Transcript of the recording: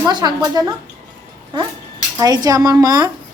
মা শাক বাজানো। হ্যাঁ, আর এই যে আমার মা।